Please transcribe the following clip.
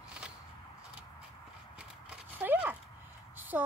So yeah. So.